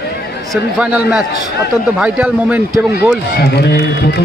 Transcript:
Semifinal match, অত্যন্ত vital moment এবং গোল। সাগরের প্রথম।